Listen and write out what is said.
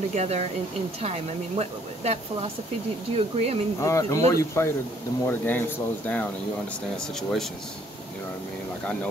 Together in time. I mean, what that philosophy, do you agree? I mean, The more you play, the more the game slows down and you understand situations. You know what I mean? Like, I know.